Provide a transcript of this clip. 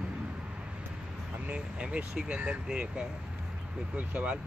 हमने एमएससी के अंदर देखा है कि कोई सवाल।